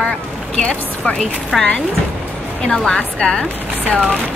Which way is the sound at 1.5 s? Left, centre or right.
Centre.